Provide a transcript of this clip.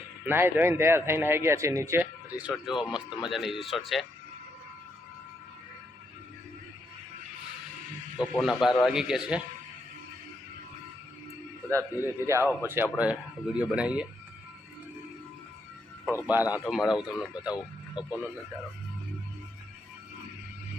નાહી ધોઈને તૈયાર થઈને આવી ગયા છે નીચે. રિસોર્ટ જો, મસ્ત મજાની રિસોર્ટ છે. બપોરના 12 વાગી ગયા છે. બધા ધીરે ધીરે આવો, પછી આપણે વિડીયો બનાવીએ. થોડોક બહાર આંટો મળાવું, તમને બતાવું બપોરનો નજારો.